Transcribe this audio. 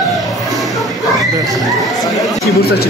ቦርሳችን።